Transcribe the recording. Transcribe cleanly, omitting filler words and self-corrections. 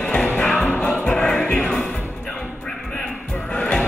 How old were you? Don't remember.